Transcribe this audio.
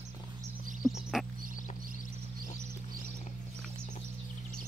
(no speech)